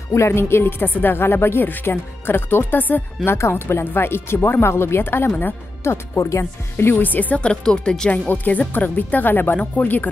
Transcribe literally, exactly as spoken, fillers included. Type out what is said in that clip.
Ularning elliktasida g'alabaga erishgan, qirq to'rttasi nokaut bilan va ikki bor mag'lubiyat alamini totib ko'rgan. Lyuis esa qirq to'rtta jang o'tkazib, qirq bitta g'alabani qo'lga kiritgan.